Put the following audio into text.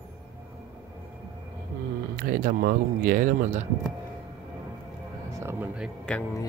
Thấy ta mở cũng dễ lắm mà ta. Sao mình phải căng.